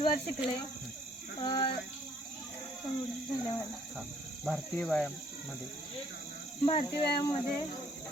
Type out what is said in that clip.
वर शिकले. धन्यवाद. हां, भारतीय व्यायाममध्ये? भारतीय व्यायाममध्ये.